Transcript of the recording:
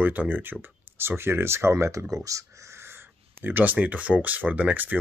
It on YouTube. So here is how method goes. You just need to focus for the next few